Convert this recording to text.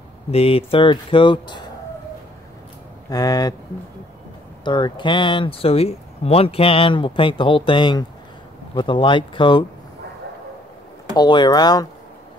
The third coat and third can. So one can will paint the whole thing with a light coat all the way around.